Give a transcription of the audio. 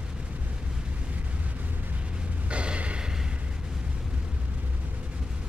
(no speech)